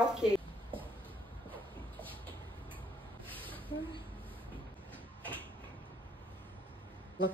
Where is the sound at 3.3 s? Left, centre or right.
Right.